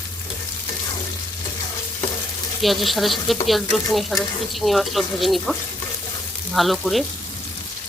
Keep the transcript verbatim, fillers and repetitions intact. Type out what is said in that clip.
পেঁয়াজের সাথে সাথে পেঁয়াজ রসুনের সাথে সাথে চিংড়ি মাছটাও ভেজে নিব ভালো করে।